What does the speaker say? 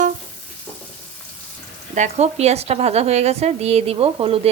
দেখো পেঁয়াজটা ভাজা হয়ে গেছে, দিয়ে দিব হলুদের।